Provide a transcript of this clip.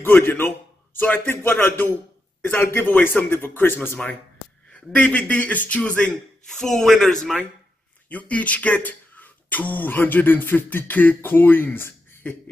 Good, you know. So I think what I'll do is I'll give away something for Christmas, man. DVD is choosing 4 winners, man. You each get 250K coins.